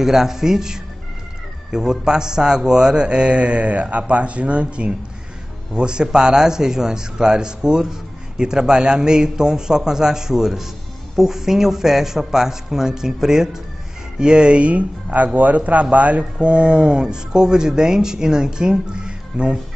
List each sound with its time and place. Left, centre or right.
0.0 s a man's voice: centre
14.3 s a man's voice: right